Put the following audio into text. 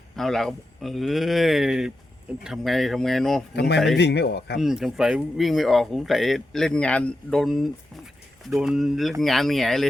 เอาล่ะก็เอ้ยทำไงทำไงเนาะ ทำไมมันวิ่งไม่ออกครับ สงสัยวิ่งไม่ออกสงสัยเล่นงานโดนเล่นงานแหงเลย